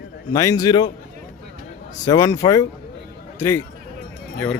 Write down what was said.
90753. ఎవరికి.